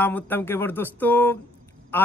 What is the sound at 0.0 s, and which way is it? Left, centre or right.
A man's voice, centre.